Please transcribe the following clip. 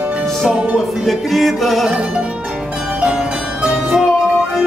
Só a filha querida foi.